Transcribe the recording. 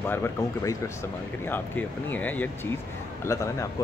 बार बार कहूँ कि भाई इसको इस्तेमाल करिए, आपकी अपनी है ये चीज़, अल्लाह ताला ने आपको।